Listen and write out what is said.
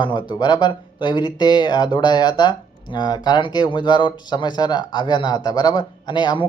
હતું, બરાબર? તો એવી રીતે દોડાયા હતા, કારણ કે ઉમેદવારો સમયસર આવ્યા ના હતા, બરાબર? અને અમુક.